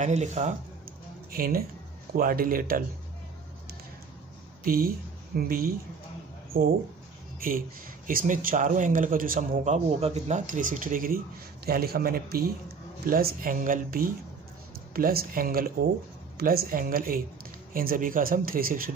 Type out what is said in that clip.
मैंने लिखा in quadrilateral PBOA, इसमें चारों एंगल का जो सम होगा वो होगा कितना, 360 डिग्री। तो यहाँ लिखा मैंने P plus angle B plus angle O plus angle A, इन सभी का सम 360।